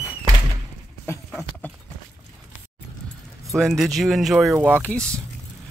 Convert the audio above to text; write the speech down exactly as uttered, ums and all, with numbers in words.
Flynn, did you enjoy your walkies?